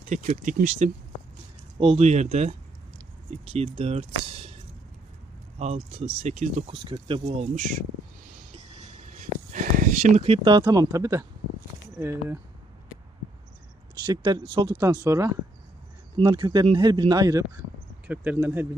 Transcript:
Tek kök dikmiştim. Olduğu yerde 2, 4, 6, 8, 9 kökte bu olmuş. Şimdi kıyıp dağıtamam tabi de. Çiçekler solduktan sonra bunların köklerinin her birini ayırıp köklerinden her birini